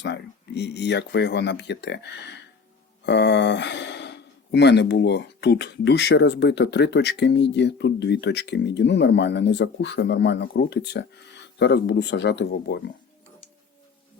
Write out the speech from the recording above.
Знаю, і як ви його наб'єте. У мене було тут дужче розбито, три точки міді, тут дві точки міді. Ну, нормально, не закушує, нормально крутиться. Зараз буду сажати в обойму.